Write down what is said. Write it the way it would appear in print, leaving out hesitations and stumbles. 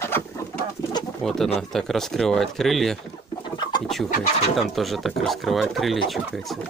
Вот она так раскрывает крылья и чухается. И там тоже так раскрывает крылья и чухается.